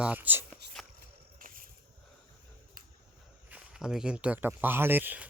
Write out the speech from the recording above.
গাছ। আমি কিন্তু একটা পাহাড়ের।